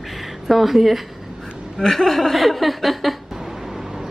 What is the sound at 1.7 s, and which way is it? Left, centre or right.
A woman's voice, centre.